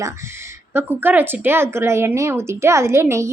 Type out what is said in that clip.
இப்போ குக்கர் வச்சுட்டு அதுக்குள்ள எண்ணெயை ஊற்றிட்டு அதிலே நெய்.